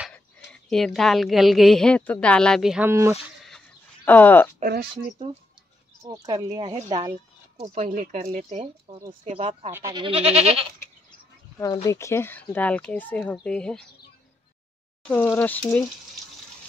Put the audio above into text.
ये दाल गल गई है, तो दाल अभी हम रश्मि तो वो कर लिया है, दाल को पहले कर लेते हैं और उसके बाद आटा गूंद लेंगे। हाँ, देखिए दाल कैसे हो गई है। तो रश्मि।